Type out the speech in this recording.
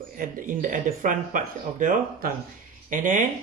At the front part of the tongue. And then